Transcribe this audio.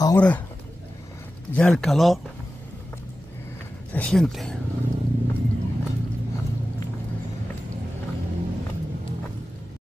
Ahora ya el calor se siente.